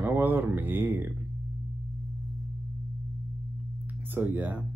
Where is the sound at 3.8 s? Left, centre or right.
Centre.